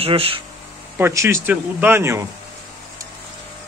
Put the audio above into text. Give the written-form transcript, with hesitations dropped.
Же ж почистил у Даню.